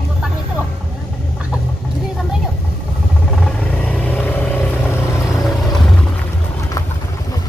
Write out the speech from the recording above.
Utang itu loh. Jadi samperin yuk.